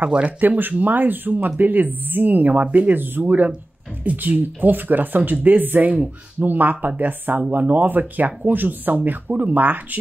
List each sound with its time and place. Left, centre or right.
0.4 s speech: right
4.0 s speech: right